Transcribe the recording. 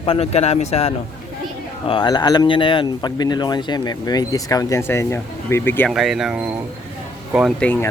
Panood ka namin sa ano. Oh, alam niyo na 'yon, pag binulungan siya, may discount yan sa inyo. Bibigyan kayo ng konting.